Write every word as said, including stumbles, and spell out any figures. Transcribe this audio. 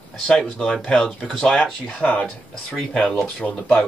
I say it was nine pounds because I actually had a three pound lobster on the boat.